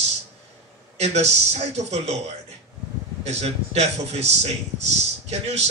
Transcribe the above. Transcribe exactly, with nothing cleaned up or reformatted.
In the sight of the Lord is the death of his saints. Can you say?